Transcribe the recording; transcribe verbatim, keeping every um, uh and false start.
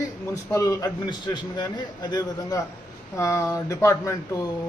Municipal administration కానీ, అదేవిధంగా ఆ, డిపార్ట్మెంటు.